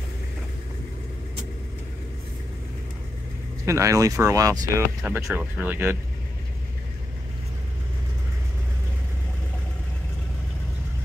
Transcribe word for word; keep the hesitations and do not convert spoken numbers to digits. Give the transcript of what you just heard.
It's been idling for a while too. Temperature looks really good.